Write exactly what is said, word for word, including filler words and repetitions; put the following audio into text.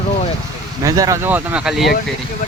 નજારો જોવો તમે ખાલી એક ફેરી.